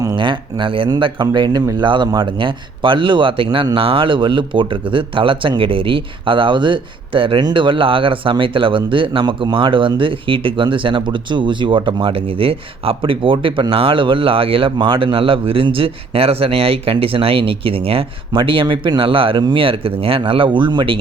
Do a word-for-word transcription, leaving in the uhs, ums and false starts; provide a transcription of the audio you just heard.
நல்ல எந்த கம்ப்ளைண்ட்டும் இல்லாத மாடுங்க. பல்லு பார்த்தீங்கன்னா நாலு பல்லு போட்டிருக்குது. தலைச்சங்கடேரி, அதாவது த ரெண்டு பல்லு ஆகிற சமயத்தில் வந்து நமக்கு மாடு வந்து ஹீட்டுக்கு வந்து செனை பிடிச்சி ஊசி ஓட்ட மாடுங்க இது. அப்படி போட்டு இப்போ நாலு பல்லு ஆகையில் மாடு நல்லா விரிஞ்சு நிரசனையாகி கண்டிஷன் ஆகி நிற்கிதுங்க. மடி அமைப்பு நல்லா அருமையாக இருக்குதுங்க. நல்லா உள்மடிங்க.